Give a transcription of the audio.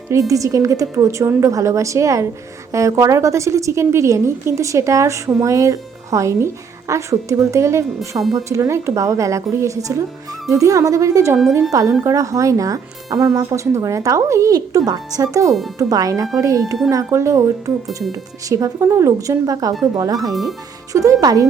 ঋদ্ধি chicken খেতে প্রচণ্ড ভালোবাসে। আর করার কথা ছিল চিকেন বিরিয়ানি, কিন্তু সেটা আর সময়ের হয়নি। আর সত্যি বলতে গেলে সম্ভব ছিল না, একটু বাবা বেলা করেই এসেছিলো। যদিও আমাদের বাড়িতে জন্মদিন পালন করা হয় না, আমার মা পছন্দ করে না, তাও এই একটু বাচ্চা তো একটু বায়না করে, এইটুকু না করলেও ও একটু প্রচণ্ড। সেভাবে কোনো লোকজন বা কাউকে বলা হয়নি, শুধু ওই বাড়ির।